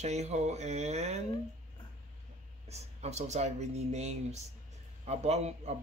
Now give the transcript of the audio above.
Changho and I'm so sorry for the names. I bought.